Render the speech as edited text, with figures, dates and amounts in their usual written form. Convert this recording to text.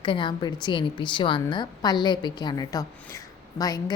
ഞാൻ പിടിച്ച് എണിപ്പിച്ച് വന്ന് പല്ലേപ്പിക്കുകയാണ് കേട്ടോ. ഭയങ്കര.